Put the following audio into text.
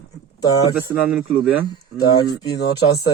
W profesjonalnym klubie. Tak, w Pino czasem.